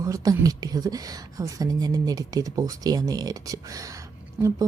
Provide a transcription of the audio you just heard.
മുഹൂർത്തം കിട്ടിയത്. അവസാനം ഞാൻ ഇന്ന് എഡിറ്റ് ചെയ്ത് പോസ്റ്റ് ചെയ്യാമെന്ന് വിചാരിച്ചു. അപ്പോൾ.